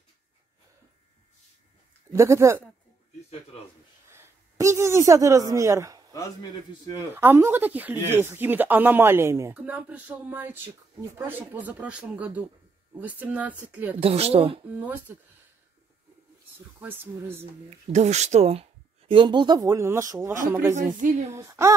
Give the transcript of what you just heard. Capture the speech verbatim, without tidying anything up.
Так это... пятьдесят размер. пятидесятый размер. Размеры все. А много таких людей Нет. с какими-то аномалиями? К нам пришел мальчик, не в прошлом, позапрошлом году, восемнадцать лет. Да вы что? Он носит сорок восьмой размер. Да вы что? И он был доволен, он нашел в вашем Мы магазине. привозили ему. А,